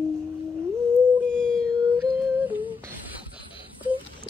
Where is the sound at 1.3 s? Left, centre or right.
Centre.